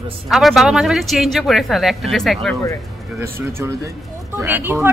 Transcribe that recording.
আবার বাবা মাঝে মাঝে চেঞ্জও করে ফেলে একটা ড্রেস একবার পরে। একটা রেস্টুরেন্টে চলে যাই। ও তো রেডি।